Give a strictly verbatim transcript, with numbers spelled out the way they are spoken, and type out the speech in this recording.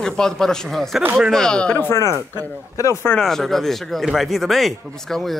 Equipado para churrasco. Cadê o Fernando? Cadê o Fernando? Cadê, cadê o Fernando, chegando, Davi? Chegando. Ele vai vir também? Vou buscar a mulher.